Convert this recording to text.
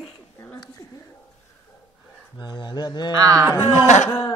Nah, ya, lượn đi. À, no.